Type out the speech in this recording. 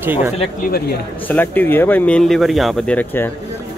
ठीक है, select liver ये है, सेलेक्टिव ये है भाई, मेन लीवर यहाँ पर दे रखे है।